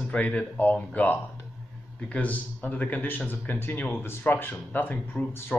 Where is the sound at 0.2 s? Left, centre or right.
Left.